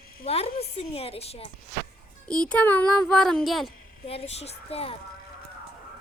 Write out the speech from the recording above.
Var mısın yarışa? İyi tamam lan, varım, gel. Yarış iste at.